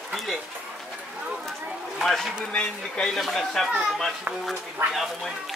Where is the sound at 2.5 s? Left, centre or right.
Centre.